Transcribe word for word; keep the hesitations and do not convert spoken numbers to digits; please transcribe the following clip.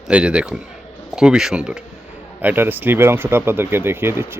এই যে দেখুন, খুবই সুন্দর। এটার স্লিভের অংশটা আপনাদেরকে দেখিয়ে দিচ্ছি।